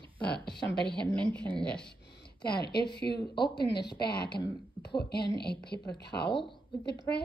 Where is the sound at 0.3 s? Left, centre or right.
Left.